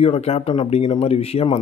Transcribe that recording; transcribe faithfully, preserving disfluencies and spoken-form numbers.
Captain அப்படிங்கிற மாதிரி விஷயம்.